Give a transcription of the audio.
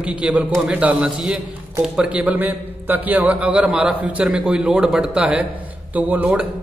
की केबल को हमें डालना चाहिए कॉपर केबल में, ताकि अगर हमारा फ्यूचर में कोई लोड बढ़ता है तो वो लोड।